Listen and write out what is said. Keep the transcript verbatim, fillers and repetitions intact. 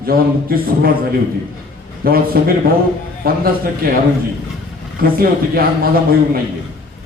जेव्हा नुकतीच सुरुवात झाली होती तेव्हा समीर भाऊ पन्नास टक्के अरुणजी खचले होते की आज माझा मयूर नाहीये.